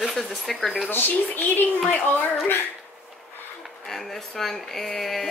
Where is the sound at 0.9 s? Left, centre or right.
Left.